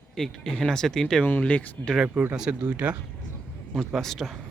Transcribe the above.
এখানে আছে তিনটা এবং lake dry fruit আছে দুইটা, মোট পাঁচটা।